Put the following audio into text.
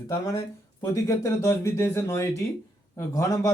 তার মানে প্রতি ক্ষেত্রে 10 বৃদ্ধি হয়েছে 9 এটি। ঘ নম্বর।